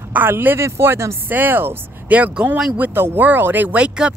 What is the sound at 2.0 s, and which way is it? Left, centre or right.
Speech, right.